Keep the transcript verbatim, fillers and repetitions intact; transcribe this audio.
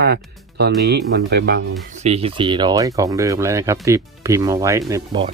ตอนนี้มันไปบัง C สี่ร้อย ของเดิมแล้วนะครับ ที่พิมพ์เอาไว้ในบอร์ด